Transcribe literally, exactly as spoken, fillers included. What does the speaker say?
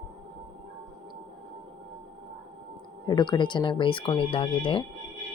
ಎರಡು ಕಡೆ ಚೆನ್ನಾಗಿ ಬೇಯಿಸ್ಕೊಂಡಿದ್ದಾಗಿದೆ.